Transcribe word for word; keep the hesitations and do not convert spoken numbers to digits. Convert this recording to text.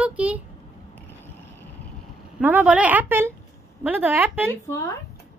কি মামা বলো? অ্যাপেল বলো তো, অ্যাপেল। A for?